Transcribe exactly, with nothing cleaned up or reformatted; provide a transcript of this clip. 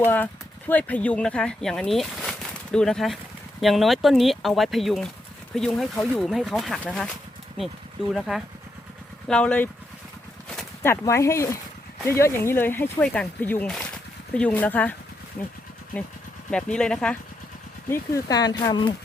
ช่วยพยุงนะคะ อย่างอันนี้ ดูนะคะ อย่างน้อยต้นนี้เอาไว้พยุง พยุงให้เขาอยู่ไม่ให้เขาหักนะคะ นี่ดูนะคะ เราเลย จัดไว้ให้ เยอะๆอย่างนี้เลยให้ช่วยกันพยุง พยุงนะคะ นี่นี่แบบนี้เลยนะคะ นี่คือการทำ